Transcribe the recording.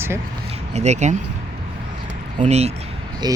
এই দেখেন উনি এই।